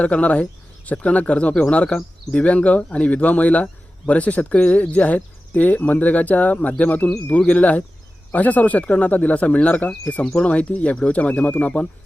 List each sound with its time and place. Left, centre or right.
0.0 s speech: left